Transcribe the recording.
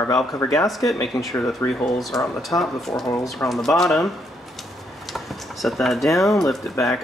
Our valve cover gasket, making sure the 3 holes are on the top, the 4 holes are on the bottom. Set that down, lift it back